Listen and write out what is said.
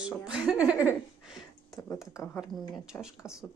Шоп. Тебе така гарнюня чашка.